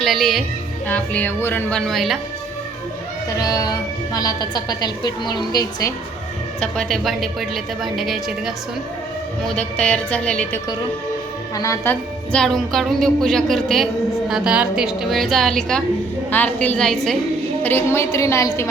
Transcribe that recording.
आलेली आहे आपले वरण बनवायला. तर मला आता चपात्याला पीठ मळून घ्यायचं आहे. चपात्या भांडे पडले तर भांडे घ्यायचे घासून, मोदक तयार झालेले ते करून आणि आता झाडून काढून देवपूजा करते. आता आरतीष्ट वेळ झाली का आरतीला जायचं आहे. तर एक मैत्रीण आली ती.